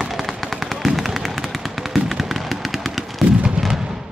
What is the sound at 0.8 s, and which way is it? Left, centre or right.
Gunshot, centre.